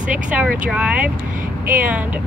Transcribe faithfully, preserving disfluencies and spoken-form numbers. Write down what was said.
Six hour drive, and